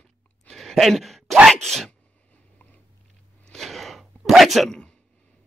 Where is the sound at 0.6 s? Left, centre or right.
Centre.